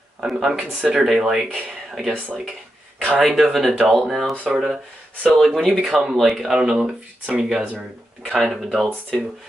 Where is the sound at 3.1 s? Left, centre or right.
Centre.